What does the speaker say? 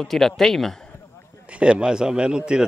Tira-teima? É mais ou menos um tira.